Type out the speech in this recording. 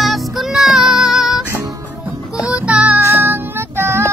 Pasko na, lungkot ang.